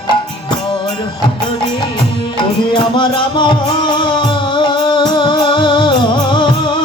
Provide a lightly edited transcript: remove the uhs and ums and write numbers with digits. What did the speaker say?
বিভোর হলো রে। ওরে আমার আমার।